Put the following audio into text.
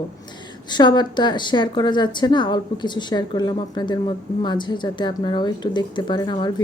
সবার তো শেয়ার করা যাচ্ছে না, অল্প কিছু শেয়ার করলাম আপনাদের মাঝে, যাতে আপনারাও একটু দেখতে পারেন আমার।